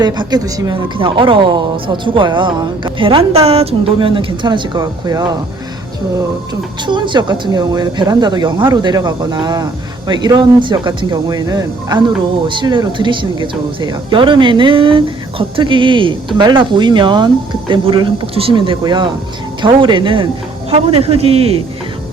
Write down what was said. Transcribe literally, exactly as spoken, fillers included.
밖에 두시면 그냥 얼어서 죽어요. 그러니까 베란다 정도면은 괜찮으실 것 같고요. 저 좀 추운 지역 같은 경우에는 베란다도 영하로 내려가거나 뭐 이런 지역 같은 경우에는 안으로 실내로 들이시는 게 좋으세요. 여름에는 겉흙이 좀 말라 보이면 그때 물을 흠뻑 주시면 되고요. 겨울에는 화분의 흙이